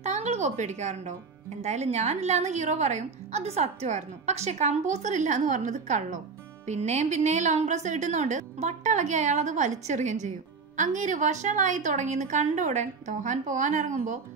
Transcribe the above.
താങ്കൾ കോപ്പി അടിക്കാറുണ്ടോ? എന്തായാലും ഞാനില്ലാന്ന് ഹീറോ പറയും. അത് സത്യമായിരുന്നു. പക്ഷെ കമ്പോസർ ഇല്ലാന്ന് പറഞ്ഞത് കള്ളോ. പിന്നെയും പിന്നെയും ലോങ് പ്രസ് കിട്ടുന്നോണ്ട് വട്ടിളകി അയാൾ അത് വലിച്ചെറിയുകയും ചെയ്യും. അങ്ങേര് വഷളായി തുടങ്ങിയെന്ന് കണ്ട ഉടൻ ദോഹാൻ പോകാനിറങ്ങുമ്പോ